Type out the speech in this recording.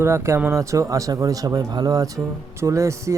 তোমরা কেমন আছো? আশা করি সবাই ভালো আছো। চলে এসেছি।